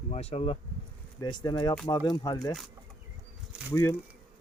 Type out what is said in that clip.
Maşallah besleme yapmadığım halde bu yıl.